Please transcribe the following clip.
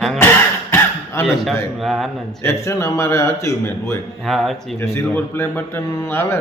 આંગણું. આનંદ થાય. આનંદ છે. એક છે ને અમારે અચીવમેન્ટ હોય હા, achievement. કે silver play button આવે.